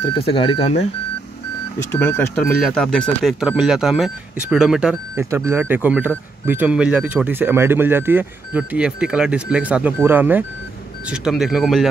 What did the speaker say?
तरीके से गाड़ी का हमें इंस्ट्रूमेंट क्लस्टर मिल जाता है, आप देख सकते हैं। एक तरफ मिल जाता है हमें स्पीडोमीटर, एक तरफ मिल जाता है टेकोमीटर, बीच में मिल जाती है छोटी सी MID मिल जाती है जो TFT colour display के साथ में पूरा हमें सिस्टम देखने को मिल जाता।